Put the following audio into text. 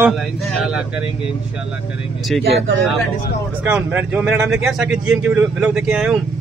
इंशाल्लाह करेंगे, इंशाल्लाह करेंगे। ठीक है, डिस्काउंट। मैं जो मेरा नाम लेके आया शाकिर जीएम के व्लॉग देखे आया हूँ।